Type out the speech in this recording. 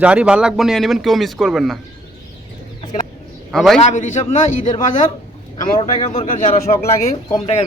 যারই ভালো লাগবে নিয়ে নেবেন, কেউ মিস করবেন না। আজকে হ্যাঁ ভাই। লাভের হিসাব না, ঈদের বাজার, আমারও টাকা দরকার, যারা শখ লাগে কম টাকার।